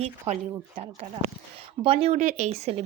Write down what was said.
Hollywood তারকারা। বলিউডের এই।